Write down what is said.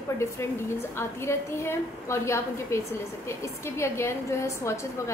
पर different deals आती रहती हैं और ये आप उनके पेज से ले सकते हैं। इसके भी अगेन जो है स्वॉचेस वगैरह।